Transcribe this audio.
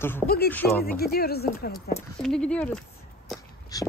Bu gittiğimizi gidiyoruzun kanıtı. Şimdi gidiyoruz.